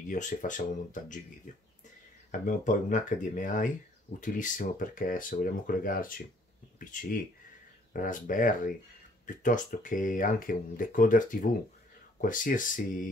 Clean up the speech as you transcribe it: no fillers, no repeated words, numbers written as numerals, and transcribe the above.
Video se facciamo montaggi video. Abbiamo poi un HDMI, utilissimo perché se vogliamo collegarci un PC, Raspberry, piuttosto che anche un decoder TV, qualsiasi